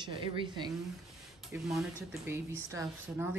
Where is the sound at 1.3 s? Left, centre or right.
Centre.